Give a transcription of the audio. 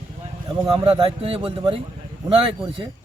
এবং আমরা দায়িত্ব নিয়ে বলতে পারি ওনারাই করেছে।